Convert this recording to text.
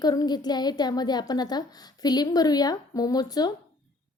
करून घेतले आहे. त्यामध्ये आपण आता फिलिंग भरूया मोमोजचं.